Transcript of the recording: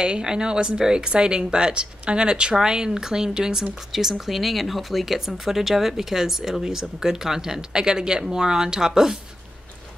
I know it wasn't very exciting, but I'm gonna try and do some cleaning and hopefully get some footage of it because it'll be some good content. I gotta get more on top of